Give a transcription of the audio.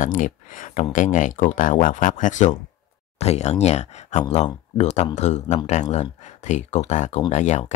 Nghiệp. Trong cái ngày cô ta qua Pháp hát show thì ở nhà Hồng Loan đưa tâm thư Năm Trang lên thì cô ta cũng đã vào.